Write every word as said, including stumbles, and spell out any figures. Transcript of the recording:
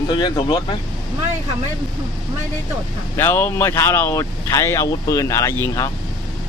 ทะเบียนสมรสไหม ไม่ค่ะไม่ไม่ได้จดค่ะ แล้วเมื่อเช้าเราใช้อาวุธปืนอะไรยิงเขา?